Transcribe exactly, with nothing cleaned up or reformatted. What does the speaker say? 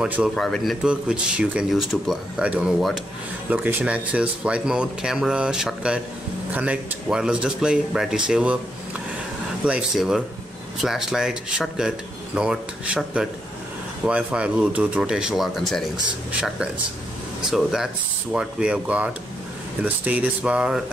Virtual private network, which you can use to plug, I don't know what, location access, flight mode, camera, shortcut, connect, wireless display, battery saver, lifesaver, flashlight, shortcut, note, shortcut, Wi-Fi, Bluetooth, rotation lock and settings, shortcuts. So that's what we have got in the status bar.